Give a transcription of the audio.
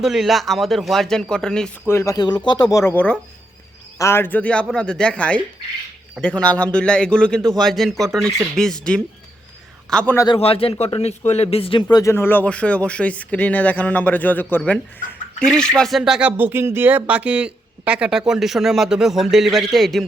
আলহামদুলিল্লাহ আমাদের white giant কটনিক্স কোয়েল পাখিগুলো কত বড় বড়। আর যদি আপনাদের দেখাই, দেখুন আলহামদুলিল্লাহ এগুলো কিন্তু হোয়াইট জায়ান্ট কটনিক্সের বীজ ডিম। আপনাদের হোয়াইট জায়ান্ট কটনিক্স কোয়েলের বীজ ডিম প্রয়োজন হলে অবশ্যই অবশ্যই স্ক্রিনে দেখানো নাম্বারে যোগাযোগ করবেন। 30% টাকা বুকিং দিয়ে বাকি টাকাটা কন্ডিশনের মাধ্যমে হোম ডেলিভারিতে এই ডিম।